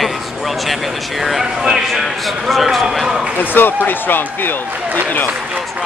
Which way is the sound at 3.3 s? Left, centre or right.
Left.